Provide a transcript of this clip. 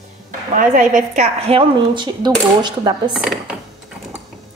Mas aí vai ficar realmente do gosto da pessoa.